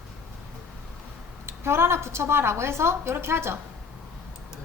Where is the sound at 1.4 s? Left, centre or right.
Right.